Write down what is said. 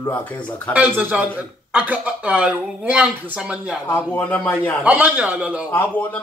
Lwakhe ezakhala. Enze njani? Hayi, ungangidlisa amanyala. Akuwona amanyala. Amanyala lawo. Akuwona.